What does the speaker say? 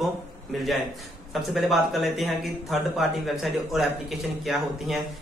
मिल जाए। सबसे पहले बात कर लेते हैं कि third party website और एप्लीकेशन क्या होती हैं।